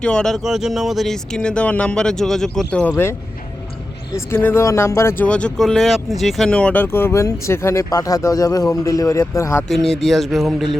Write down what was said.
Order করার জন্য আমাদের স্ক্রিনে দেওয়া নাম্বারে যোগাযোগ করতে হবে। স্ক্রিনে দেওয়া নাম্বারে যোগাযোগ করলে আপনি যেখানে অর্ডার করবেন সেখানে পাঠা দেওয়া যাবে, হোম ডেলিভারি আপনার হাতে নিয়ে দিয়ে আসবে হোম ডেলিভারি।